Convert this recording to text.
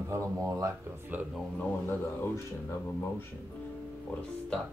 Puddle more like a flood, don't know another ocean of emotion. Or to stop.